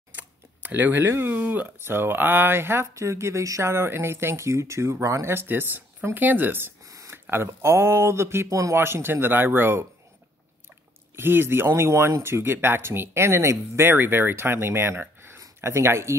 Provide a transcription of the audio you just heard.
Hello, hello. So I have to give a shout out and a thank you to Ron Estes from Kansas. Out of all the people in Washington that I wrote, he's the only one to get back to me, and in a very, very timely manner. I think I